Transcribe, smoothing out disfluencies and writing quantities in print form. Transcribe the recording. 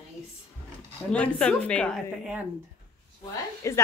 Nice. And then Looks amazing. At the end. What? Is that